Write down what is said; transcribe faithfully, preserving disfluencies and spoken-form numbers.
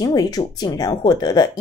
为主，竟然获得了。